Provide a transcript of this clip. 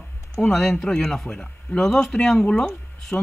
Uno adentro y uno afuera. Los dos triángulos son